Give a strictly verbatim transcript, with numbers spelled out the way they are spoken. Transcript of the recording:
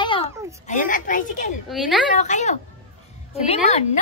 Ayan na, tricycle. Uwi na? Uwi na kayo. Uwi na? No.